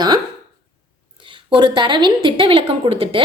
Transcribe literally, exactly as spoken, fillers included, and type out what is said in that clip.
ஒரு தரவின் திட்ட விலக்கம் கொடுத்துட்டு.